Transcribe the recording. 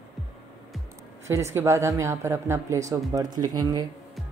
फिर इसके बाद हम यहाँ पर अपना place of birth लिखेंगे।